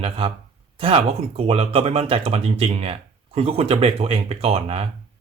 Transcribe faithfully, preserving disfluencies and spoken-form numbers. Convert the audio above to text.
นะครับ ถ้าหากว่าคุณกลัวแล้วก็ไม่มั่นใจกับมันจริงๆเนี่ย คุณก็ควรจะเบรกตัวเองไปก่อนนะ